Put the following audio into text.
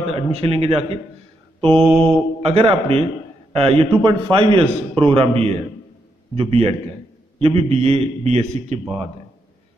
Admission लेंगे जाके। तो अगर आपने ये 2.5 इयर्स प्रोग्राम भी है जो बीएड का है, ये भी बीए बीएससी के बाद है।